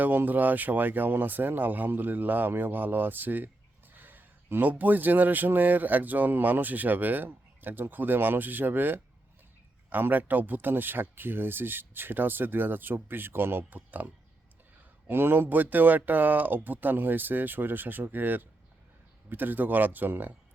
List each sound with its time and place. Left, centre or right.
0.0 s speech: right